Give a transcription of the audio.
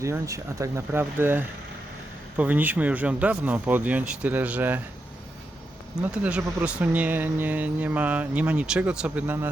A tak naprawdę powinniśmy już ją dawno podjąć, tyle że po prostu nie ma niczego, co by na nas